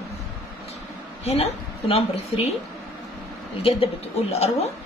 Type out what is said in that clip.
هنا في number 3 الجدة بتقول لأروى.